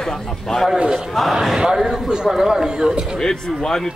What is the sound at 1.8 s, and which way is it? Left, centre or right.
Speech, centre.